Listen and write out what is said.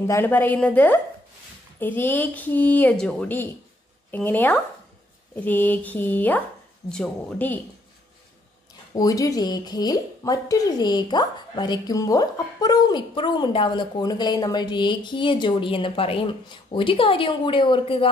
എന്താണ് പറയുന്നത്? രേഖീയ ജോഡി. എങ്ങനെയാ? രേഖീയ ജോഡി. ഒരു രേഖയിൽ മറ്റൊരു രേഖ വരയ്ക്കുമ്പോൾ അപ്പുറവും ഇപ്പുറവും ഉണ്ടാവുന്ന കോണുകളെ നമ്മൾ രേഖീയ ജോഡി എന്ന് പറയും. ഒരു കാര്യവും കൂടെ ഓർക്കുക.